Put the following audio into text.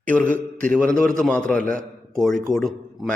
ഇവർക്ക് തിരുവനന്തപുരത്ത് മാത്രമല്ല, കോഴിക്കോടും.